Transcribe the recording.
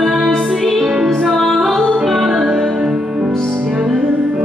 Sings all colors.